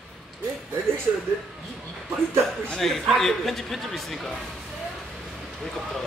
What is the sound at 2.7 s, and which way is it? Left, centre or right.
Speech, centre.